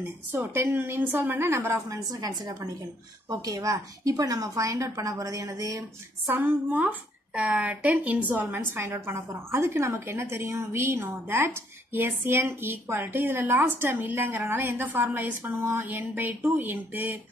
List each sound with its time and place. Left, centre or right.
0.3 s a woman's voice: right
2.1 s a woman's voice: right
6.2 s a woman's voice: right
8.5 s a woman's voice: right